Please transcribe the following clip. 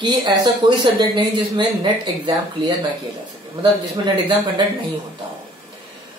कि ऐसा कोई सब्जेक्ट नहीं जिसमें net exam clear ना किया जा सके, मतलब जिसमें net exam conduct नहीं होता हो।